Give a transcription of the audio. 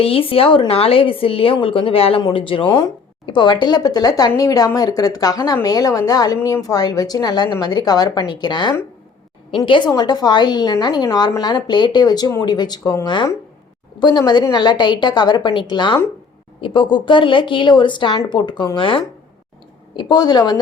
ஈஸியாக ஒரு 4 விசில்லையே உங்களுக்கு வந்து வேலை முடிஞ்சிரும். இப்போ வட்டிலப்பத்தில் தண்ணி விடாமல் இருக்கிறதுக்காக நான் மேலே வந்து அலுமினியம் ஃபாயில் வச்சு நல்லா இந்த மாதிரி கவர் பண்ணிக்கிறேன். இன்கேஸ் உங்கள்கிட்ட ஃபாயில் இல்லைன்னா நீங்கள் நார்மலான பிளேட்டே வச்சு மூடி வச்சுக்கோங்க. இப்போ இந்த மாதிரி நல்லா டைட்டாக கவர் பண்ணிக்கலாம். இப்போ குக்கரில் கீழே ஒரு ஸ்டாண்ட் போட்டுக்கோங்க. இப்போது இதில் வந்து